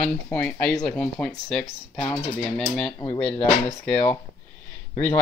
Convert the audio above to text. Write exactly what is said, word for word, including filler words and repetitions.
One point, I use like one point six pounds of the amendment, and we weighed it out on this scale. The reason why